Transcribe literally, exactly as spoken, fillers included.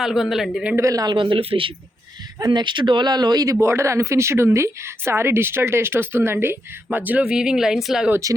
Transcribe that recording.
నాలుగు వందలు అండి, రెండు వేల నాలుగు వందలు free shipping. And next డోలాలో ఇది బోర్డర్ అన్ఫినిష్డ్ ఉంది. Sorry digital taste వస్తుందండి. మధ్యలో వీవింగ్ లైన్స్ లాగా వచ్చినాయి.